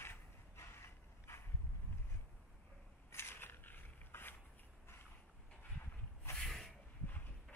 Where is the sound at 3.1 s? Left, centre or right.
Left.